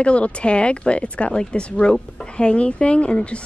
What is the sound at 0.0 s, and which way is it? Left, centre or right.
A woman's voice, left.